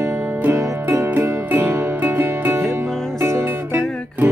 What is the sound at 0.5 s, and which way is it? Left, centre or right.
Music, right.